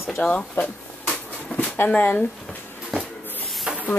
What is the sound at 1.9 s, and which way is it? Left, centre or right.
Speech, left.